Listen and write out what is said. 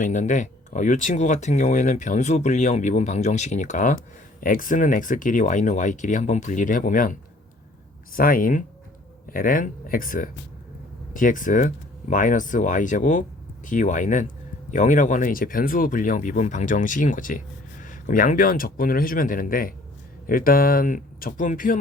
있는데 이 친구 같은 경우에는 변수 분리형 미분 방정식이니까 x는 x끼리 y는 y끼리 한번 분리를 해보면 sin ln x dx 마이너스 y제곱 dy는 0이라고 하는 이제 변수 분리형 미분 방정식인 거지. 그럼 양변 적분을 해주면 되는데 일단 적분 표현.